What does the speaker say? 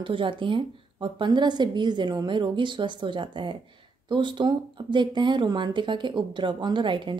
हो जाती हैं और 15 से 20 दिनों में रोगी स्वस्थ हो जाता है। दोस्तों, अब देखते हैं रोमांतिका के उपद्रव on the right hand.